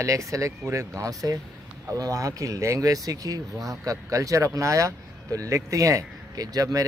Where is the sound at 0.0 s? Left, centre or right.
Right.